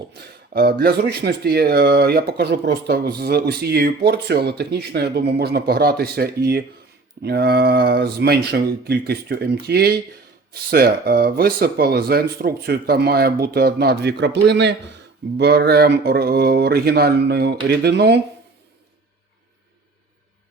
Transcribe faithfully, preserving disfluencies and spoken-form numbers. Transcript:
Е, Для зручності е, я покажу просто з усією порцією, але технічно, я думаю, можна погратися і е, з меншою кількістю M T A. Все, е, висипали. За інструкцією там має бути одна-дві краплини. Беремо ор- оригінальну рідину.